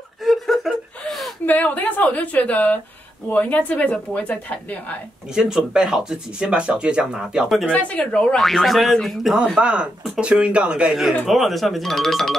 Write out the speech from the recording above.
没有，那个时候我就觉得我应该这辈子不会再谈恋爱。你先准备好自己，先把小倔强拿掉。我现在是个柔软的橡皮筋。然后很棒，chewing gum 的概念。柔软的橡皮筋还是会伤到。